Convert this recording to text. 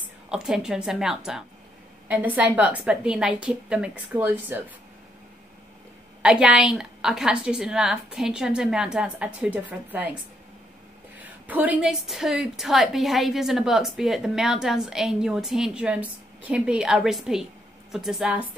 Of tantrums and meltdowns in the same box, but then they kept them exclusive. Again, I can't stress it enough, tantrums and meltdowns are two different things. Putting these two type behaviors in a box, be it the meltdowns and your tantrums, can be a recipe for disaster.